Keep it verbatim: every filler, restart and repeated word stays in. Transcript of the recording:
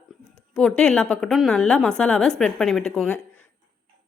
போட்டு எல்லா பக்கட்டும் நல்லா மசாலாவை ஸ்ப்ரெட் பண்ணி விட்டுக்கோங்க.